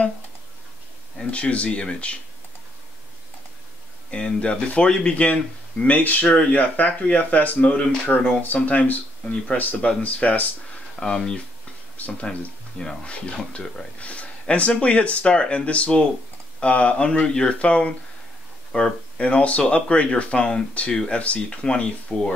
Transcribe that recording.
And choose the image. And before you begin, make sure you have FactoryFS, modem, kernel. Sometimes when you press the buttons fast, you don't do it right. And simply hit start, and this will unroot your phone, and also upgrade your phone to FC24.